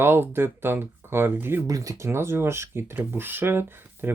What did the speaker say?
Де Танкарвіль. Блін, такі назви важкі. Требушет.